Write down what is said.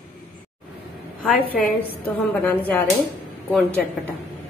Hi friends, तो हम बनाने जा रहे हैं कॉर्न चटपटा।